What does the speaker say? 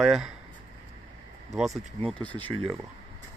21 тисячу євро.